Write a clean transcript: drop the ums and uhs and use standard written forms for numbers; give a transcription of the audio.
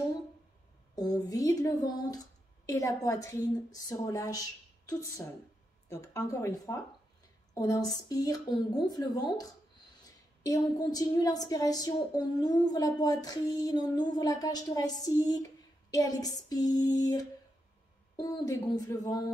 On vide le ventre et la poitrine se relâche toute seule. Donc encore une fois, on inspire, on gonfle le ventre et on continue l'inspiration, on ouvre la poitrine, on ouvre la cage thoracique et à l'expire, on dégonfle le ventre.